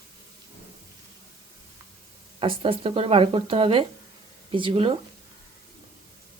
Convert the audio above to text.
আস্তে আস্তে করে বার করতে হবে পিসগুলো।